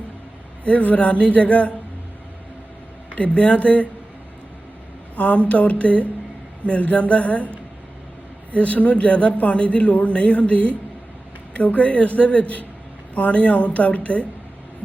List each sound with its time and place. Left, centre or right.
0.6 s speech: left
3.2 s speech: left
5.1 s speech: left
8.5 s speech: left